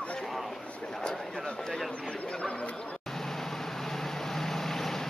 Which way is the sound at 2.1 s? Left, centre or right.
Left.